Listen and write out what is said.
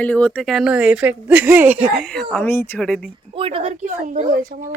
ওতে কেন এফেক্ট দেবে, আমিই ছড়ে দিই। ওইটা তোর কি সুন্দর হয়েছে আমার।